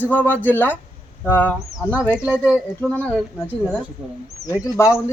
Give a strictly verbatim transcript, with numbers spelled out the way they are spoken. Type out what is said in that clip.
ఆసిఫాబాద్ జిల్లా. ఆ, అన్న, వెహికల్ అయితే ఎట్లుందన్న? నచ్చింది కదా? వెహికల్ బాగుంది.